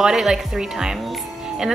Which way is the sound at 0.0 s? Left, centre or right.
Centre.